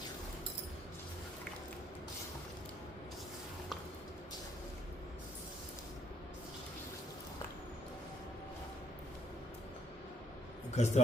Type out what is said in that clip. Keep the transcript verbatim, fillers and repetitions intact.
కాస్త.